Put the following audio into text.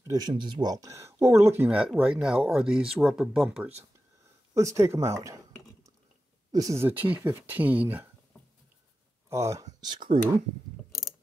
Expeditions as well. What we're looking at right now are these rubber bumpers. Let's take them out. This is a T15 screw.